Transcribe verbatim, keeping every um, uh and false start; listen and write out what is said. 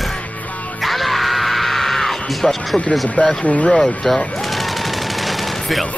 You about as crooked as a bathroom rug, dog. Phil.